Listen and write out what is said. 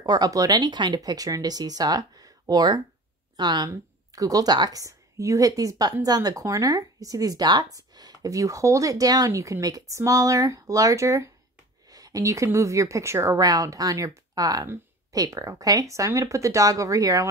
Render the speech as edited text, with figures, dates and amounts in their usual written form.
Or upload any kind of picture into Seesaw or Google Docs, you hit these buttons on the corner. You see these dots? If you hold it down, you can make it smaller, larger, and you can move your picture around on your paper, okay? So I'm going to put the dog over here.